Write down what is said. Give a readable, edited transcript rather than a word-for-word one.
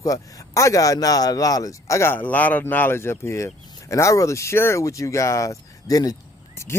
I got a lot of knowledge. I got a lot of knowledge up here. And I'd rather share it with you guys than to